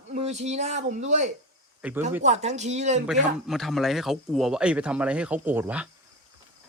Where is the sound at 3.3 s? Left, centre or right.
Centre.